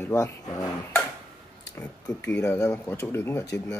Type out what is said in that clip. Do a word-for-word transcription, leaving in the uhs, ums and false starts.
Loan và cực kỳ là đang có chỗ đứng ở trên.